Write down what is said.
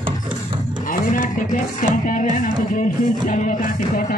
ᱟᱵᱚᱱᱟᱜ ticket counter ᱨᱮ ᱱᱟᱛᱮ ᱡᱳᱨᱥᱳᱨ ᱪᱟᱹᱞᱩ ᱟᱠᱟᱱ ᱴᱤᱠᱤᱴ।